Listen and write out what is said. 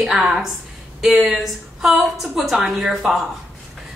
Asked is how to put on your faja.